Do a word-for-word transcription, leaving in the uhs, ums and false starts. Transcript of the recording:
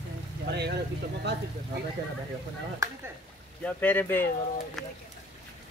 Para llegar al pito más fácil. No, pues que la vejiga pone abajo. Ya, espérenme.